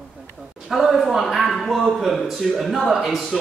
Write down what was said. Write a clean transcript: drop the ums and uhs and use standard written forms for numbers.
Hello everyone and welcome to another installment.